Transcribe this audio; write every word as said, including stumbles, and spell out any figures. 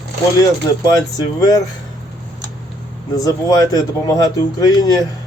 Полезне — пальці вверх. Не забувайте допомагати Україні.